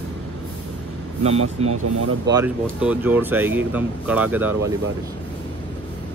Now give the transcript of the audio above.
इतना मस्त मौसम हो रहा है, बारिश बहुत तो जोर से आएगी, एकदम कड़ाकेदार वाली बारिश।